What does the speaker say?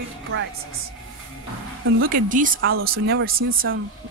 Prices. And look at these aloes, I've never seen some.